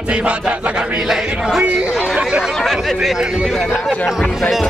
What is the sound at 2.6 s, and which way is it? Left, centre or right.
Speech, centre.